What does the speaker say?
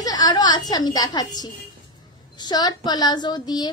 আরো আছে, আমি দেখাচ্ছি। শার্ট পালাজো দিয়ে।